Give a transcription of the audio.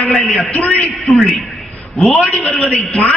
இல்லையா? துள்ளி துள்ளி ஓடி வருவதை.